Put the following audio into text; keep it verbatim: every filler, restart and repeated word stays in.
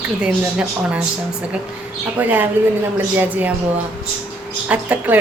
ഹൃദയം നിറഞ്ഞ ഓണാശംസകൾ. അപ്പോൾ രാവിലെ തന്നെ നമ്മൾ എന്താ ചെയ്യാൻ പോവാ? അത്തക്കള.